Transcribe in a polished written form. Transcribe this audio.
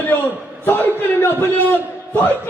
Soykırım yapılıyor. Soykırım.